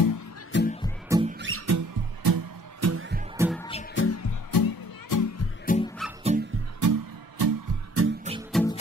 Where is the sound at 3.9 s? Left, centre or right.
Left.